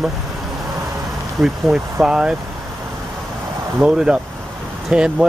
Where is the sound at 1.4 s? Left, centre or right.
Centre.